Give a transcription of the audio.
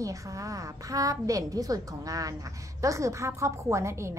ค่ะ ภาพเด่นที่สุดของงานค่ะ ก็คือภาพครอบครัวนั่นเอง